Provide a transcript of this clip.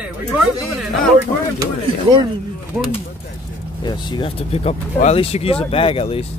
Record him doing it now. Record him doing it. Record me, record me. Yes, you have to pick up. Well, at least you can use a bag, at least.